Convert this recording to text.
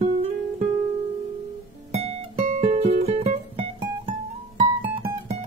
(no speech)